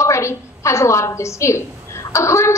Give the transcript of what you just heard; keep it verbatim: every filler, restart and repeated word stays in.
Already has a lot of dispute. According